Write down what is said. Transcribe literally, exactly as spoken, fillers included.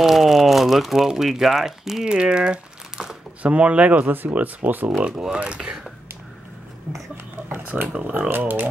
Oh, look what we got here. Some more Legos. Let's see what it's supposed to look like. It's like a little.